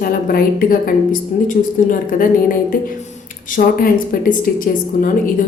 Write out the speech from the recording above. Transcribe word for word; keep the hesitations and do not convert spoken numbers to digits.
చాలా బ్రైట్గా కనిపిస్తుంది. చూస్తున్నారు కదా, నేనైతే షార్ట్ హ్యాండ్స్ పెట్టి స్టిచ్ చేసుకున్నాను. ఇది.